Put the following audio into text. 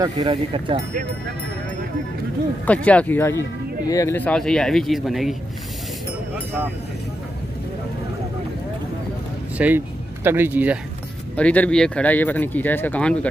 खीरा जी कच्चा। कच्चा खीरा जी, ये अगले साल से ही हैवी चीज़ बनेगी, सही तगड़ी चीज़ है। और इधर भी एक खड़ा है, ये पता नहीं खीरा है, इसका कान भी।